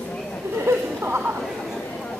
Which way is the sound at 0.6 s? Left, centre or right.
Right.